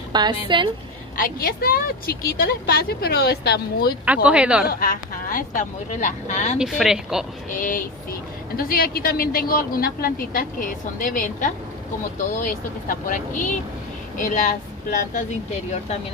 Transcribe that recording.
Pasen. Bueno, aquí está chiquito el espacio, pero está muy acogedor. Cómodo. Ajá, está muy relajante. Y fresco. Ey, sí. Entonces yo aquí también tengo algunas plantitas que son de venta, como todo esto que está por aquí. Las plantas de interior también.